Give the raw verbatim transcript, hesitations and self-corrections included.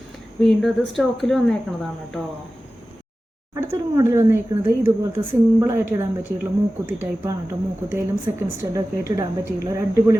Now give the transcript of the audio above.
വീണ്ടും അത് സ്റ്റോക്കിൽ വന്നേക്കണതാണ് കേട്ടോ. അടുത്തൊരു മോഡൽ വന്നേക്കുന്നത് ഇതുപോലത്തെ സിമ്പിളായിട്ട് ഇടാൻ പറ്റിയിട്ടുള്ള മൂക്കുത്തി ടൈപ്പാണ് കേട്ടോ. മൂക്കുത്തിയിലും സെക്കൻഡ് സ്റ്റഡൊക്കെ ആയിട്ട് ഇടാൻ പറ്റിയിട്ടുള്ള ഒരു അടിപൊളി.